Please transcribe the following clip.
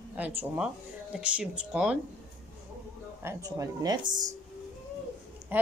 هانتوما داكشي متقون. هانتوما البنات.